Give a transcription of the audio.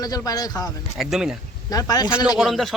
জল পায়রা খাওয়াবে না। একদমই না। না, পায়রা ঠান্ডা লেগে উষ্ণ গরম জল।